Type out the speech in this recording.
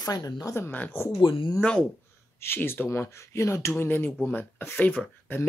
Find another man who will know she's the one. You're not doing any woman a favor by